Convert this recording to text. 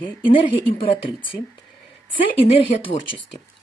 Енергія імператриці – це енергія творчості.